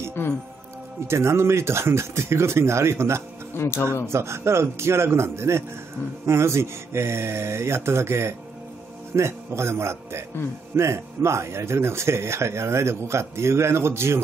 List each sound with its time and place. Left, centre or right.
1.0 s speech: right
3.5 s speech: left
4.1 s speech: right